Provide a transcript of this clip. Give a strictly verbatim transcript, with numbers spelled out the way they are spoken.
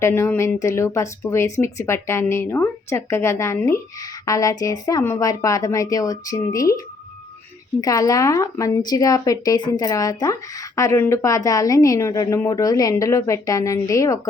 మెంతులు, పసుపు వేసి మిక్సీ పట్టాను నేను. చక్కగా దాన్ని అలా చేస్తే అమ్మవారి పాదం అయితే వచ్చింది. ఇంకా అలా మంచిగా పెట్టేసిన తర్వాత ఆ రెండు పాదాలని నేను రెండు మూడు రోజులు ఎండలో పెట్టానండి. ఒక.